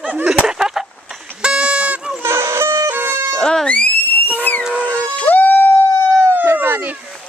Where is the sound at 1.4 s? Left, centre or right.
Centre.